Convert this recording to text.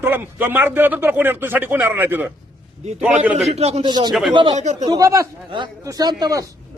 तुला मार्क दिला तर तुला कोण येणार? तुझ्यासाठी कोण येणार नाही तिथं. तुला दिलं तरी. टाकून त्याच्यावर. तू का बस, तू शांत बस.